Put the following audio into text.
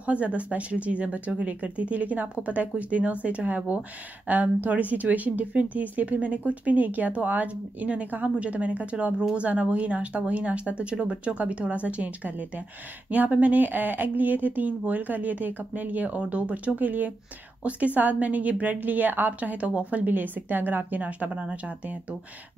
बहुत ज़्यादा स्पेशल चीज़ें बच्चों के लिए करती थी, लेकिन आपको पता है कुछ दिनों से जो है वो थोड़ी सिचुएशन डिफरेंट थी, इसलिए फिर मैंने कुछ भी नहीं किया। तो आज इन्होंने कहा मुझे, तो मैंने कहा चलो अब रोज़ आना वही नाश्ता वही नाश्ता, तो चलो बच्चों का भी थोड़ा सा चेंज कर लेते हैं। यहाँ पर मैंने एग लिए थे 3, बॉयल कर लिए थे, एक अपने लिए और 2 बच्चों के लिए। उसके साथ मैंने ये ब्रेड लिया है, आप चाहे तो वॉफल भी ले सकते हैं अगर आप ये नाश्ता बनाना चाहते हैं तो।